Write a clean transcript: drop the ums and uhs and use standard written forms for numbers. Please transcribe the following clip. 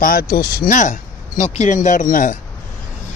Zapatos, nada, no quieren dar nada.